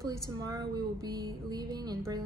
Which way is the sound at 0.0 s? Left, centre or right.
Centre.